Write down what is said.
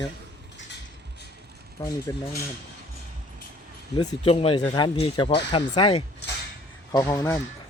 ครับ ฝั่งนี้เป็นหนองน้ำ หรือสิจ่งไว้สถานที่เฉพาะท่านชายเข้าห้องน้ำ